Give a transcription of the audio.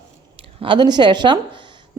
അതിനുശേഷം.